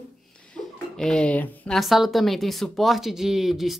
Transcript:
Na sala também tem suporte de